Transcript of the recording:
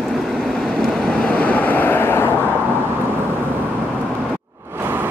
(no speech)